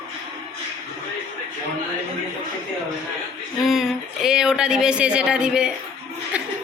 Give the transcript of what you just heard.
এ ওটা দিবে, সে সেটা দিবে।